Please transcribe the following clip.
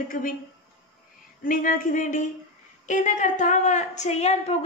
നിങ്ങൾക്ക് വേണ്ടി ഇന്ന് കർത്താവ് ചെയ്യാൻ പോകുന്ന.